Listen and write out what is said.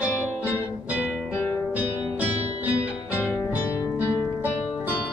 (no speech)